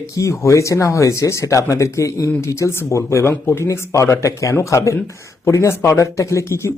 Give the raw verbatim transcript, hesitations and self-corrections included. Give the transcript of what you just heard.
কি হয়েছে না হয়েছে সেটা আপনাদেরকে ইন ডিটেলস বলবো এবং প্রোটিনেক্স পাউডারটা কেন খাবেন, প্রোটিনেক্স পাউডারটা খেলে কি কি।